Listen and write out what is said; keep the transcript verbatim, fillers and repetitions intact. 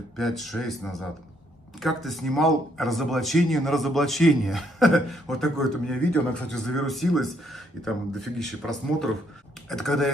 пять-шесть назад. Как-то снимал разоблачение на разоблачение. Вот такое вот у меня видео. Оно, кстати, завирусилось. И там дофигища просмотров. Это когда я